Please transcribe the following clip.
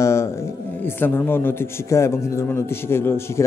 ইসলাম ধর্ম নৈতিক শিক্ষা এবং হিন্দু ধর্ম নৈতিক শিক্ষা এগুলো শিখে।